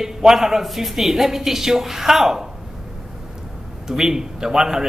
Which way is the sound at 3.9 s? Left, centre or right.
Centre.